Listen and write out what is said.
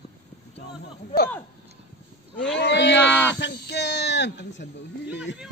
Aya, Thangkem.